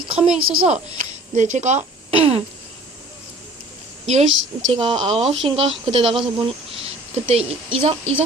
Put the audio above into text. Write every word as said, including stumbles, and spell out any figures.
카메 있어서 네, 제가 열 시, 제가 아홉 시인가 그때 나가서 보니 그때 이상 이상.